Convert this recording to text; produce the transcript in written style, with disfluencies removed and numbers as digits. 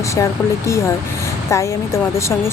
Share করলে কি হয়, তাই আমি তোমাদের সঙ্গে।